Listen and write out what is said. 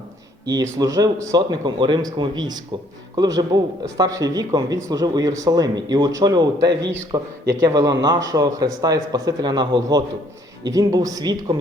І служив сотником у римському війську. Коли вже був старший віком, він служив у Єрусалимі і очолював те військо, яке вело нашого Христа і Спасителя на Голготу. І він був свідком.